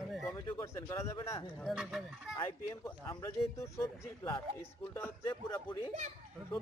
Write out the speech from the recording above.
Tomato করছেন, করা যাবে না? আইপিএম, আমরা যেহেতু সবজির ক্লাস, স্কুলটা হচ্ছে পুরোপুরি।